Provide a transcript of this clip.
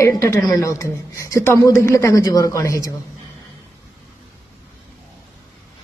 Entertainment ନେଉଥିବେ। ସେ ତମକୁ ଦେଖିଲେ ତାଙ୍କ ଜୀବନ କଣ ହେଇଯିବ।